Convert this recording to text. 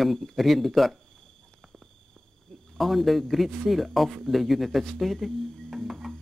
ខ្ញុំរៀនពីគាត់ On the Great Seal of the United States.